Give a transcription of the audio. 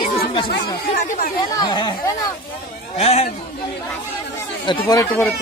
একটু পরে, একটু পরে।